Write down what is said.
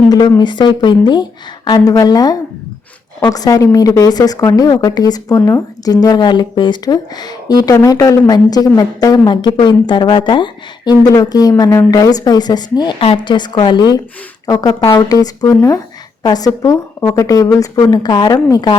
ఇందులో మిస్ అయిపోయింది, అందువల్ల ఒకసారి మీరు వేసేసుకోండి 1 tea spoon ginger garlic paste. ఈ టమాటోలు మంచిగా మెత్తగా మగ్గిపోయిన తర్వాత ఇందులోకి మనం డ్రై స్పైసెస్ని యాడ్ చేసుకోవాలి. ఒక పావు టీ స్పూను పసుపు, 1 టేబుల్ స్పూన్ కారం. మీ